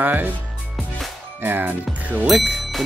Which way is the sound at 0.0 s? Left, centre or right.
Right.